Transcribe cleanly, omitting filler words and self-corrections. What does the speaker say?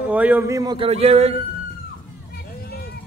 O ellos mismos que lo lleven.